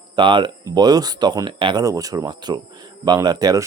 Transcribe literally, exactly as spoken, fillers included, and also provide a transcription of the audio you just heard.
তার বয়স তখন এগারো বছর মাত্র। বাংলার তেরোশো।